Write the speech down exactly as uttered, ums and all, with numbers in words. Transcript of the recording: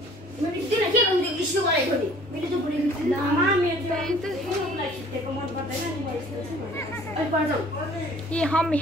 ये हम।